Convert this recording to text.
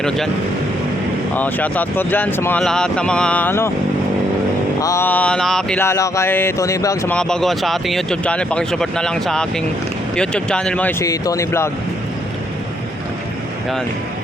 Dyan. Shout out po dyan sa mga lahat ng mga ano nakakilala kay Tony Vlog, sa mga baguhan sa ating YouTube channel, pakisupport na lang sa aking YouTube channel mga si Tony Vlog. Yan.